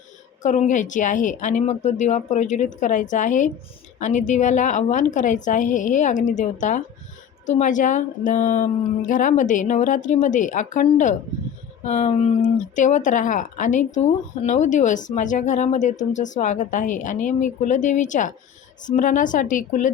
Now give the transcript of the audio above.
करून घ्यायची आहे आणि मग तो दिवा प्रज्वलित करायचा आहे आणि दिव्याला आव्हान करायचं आहे, हे अग्निदेवता, तू माझ्या घरामध्ये नवरात्रीमध्ये अखंड तेवत राहा आणि तू 9 दिवस माझ्या घरामध्ये तुमचं स्वागत आहे. आणि मी कुलदेवीच्या स्मरणासाठी.